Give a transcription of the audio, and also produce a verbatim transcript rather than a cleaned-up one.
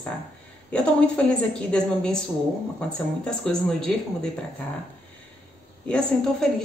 Tá? E eu tô muito feliz aqui, Deus me abençoou, aconteceu muitas coisas no dia que eu mudei pra cá. E assim, tô feliz.